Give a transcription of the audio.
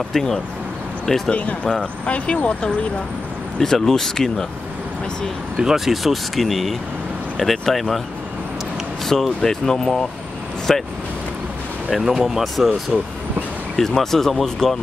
Nothing. That's the Nothing, ah. But I feel watery lah. This is a loose skin. I see. Because he's so skinny at that time, so there's no more fat and no more muscle. So his muscles almost gone.